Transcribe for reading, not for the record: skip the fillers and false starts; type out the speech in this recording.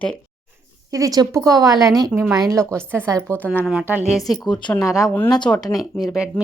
ఇది చెప్పుకోవాలని మీ మైండ్లోకి వస్తే సరిపోతుందన్నమాట. లేచి కూర్చున్నారా, ఉన్న చోటనే మీరు బెడ్.